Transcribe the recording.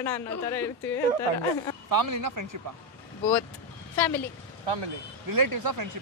ಅನ್ನೋ ಥರ ಇರ್ತೀವಿ ಆ ಥರ. ಫ್ಯಾಮಿಲಿನ friendship? Both. Family. Family. Relatives, friendship?